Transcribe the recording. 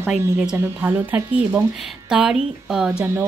সবাই মিলে যেন ভালো থাকি এবং তারই যেন।